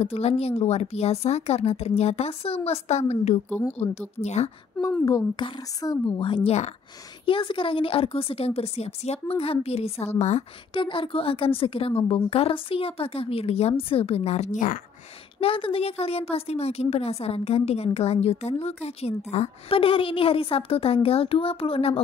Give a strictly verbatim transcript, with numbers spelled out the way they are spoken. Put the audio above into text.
Kebetulan yang luar biasa karena ternyata semesta mendukung untuknya membongkar semuanya. Ya, sekarang ini Argo sedang bersiap-siap menghampiri Salma dan Argo akan segera membongkar siapakah William sebenarnya. Nah, tentunya kalian pasti makin penasaran kan dengan kelanjutan Luka Cinta pada hari ini, hari Sabtu tanggal dua puluh enam.